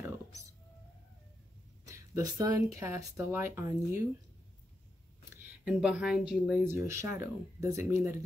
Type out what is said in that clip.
The sun casts the light on you, and behind you lays your shadow. Does it mean that it